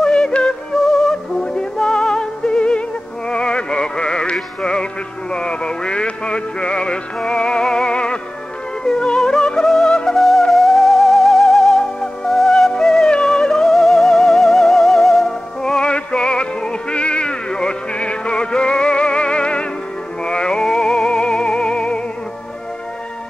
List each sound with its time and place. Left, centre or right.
0.0 s music: centre